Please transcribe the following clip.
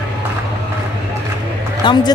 Там, где